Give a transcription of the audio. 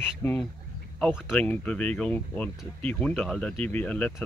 Auch dringend Bewegung und die Hundehalter, die wir in letzter